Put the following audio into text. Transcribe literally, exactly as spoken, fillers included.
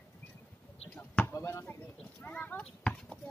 Baba na. Ano ako?